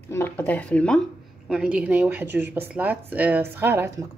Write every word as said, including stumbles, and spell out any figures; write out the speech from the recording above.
مرقداه في الماء. وعندي هنايا واحد جوج بصلات آه صغارات.